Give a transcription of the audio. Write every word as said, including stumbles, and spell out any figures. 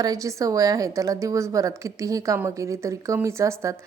करायची सवय आहे त्याला दिवसभरात कितीही कामं केली तरी कमीच असतात.